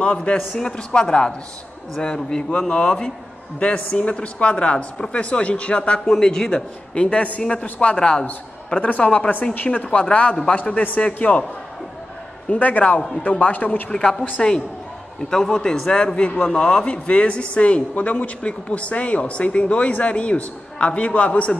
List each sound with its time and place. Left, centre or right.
0.0 s a man's voice: centre
5.9 s a man's voice: centre
6.5 s a man's voice: left
12.4 s a man's voice: left
13.8 s a man's voice: centre
15.2 s a man's voice: centre